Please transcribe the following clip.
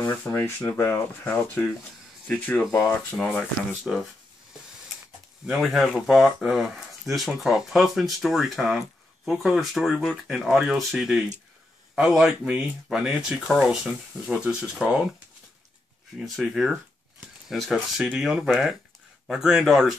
Information about how to get you a box and all that kind of stuff. Now we have a box, this one called Puffin Storytime, full color storybook and audio CD. I Like Me by Nancy Carlson is what this is called. As you can see here. And it's got the CD on the back. My granddaughter's